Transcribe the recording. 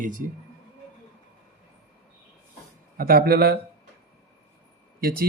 घ्यायची. आता आपल्याला याची.